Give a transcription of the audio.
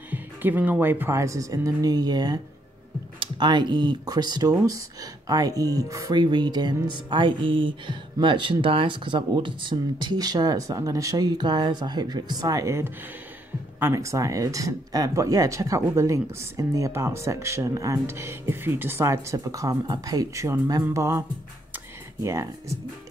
Giving away prizes in the new year, i.e. crystals, i.e. free readings, i.e. merchandise, because I've ordered some t-shirts that I'm going to show you guys. I hope you're excited. I'm excited. But yeah, check out all the links in the about section. And if you decide to become a Patreon member, yeah,